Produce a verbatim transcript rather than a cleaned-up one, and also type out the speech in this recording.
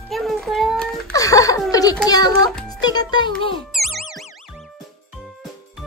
でもこれはプリキュアも捨てがたいね。